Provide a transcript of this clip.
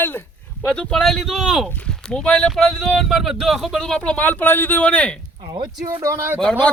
બધું પડાઈ લીધું, મોબાઈલે પડાઈ લીધો અને મારે બધો આખો બધું આપણો માલ પડાઈ લીધો એને. આવો ચિયો ડોન આવ્યો. બરબાદ.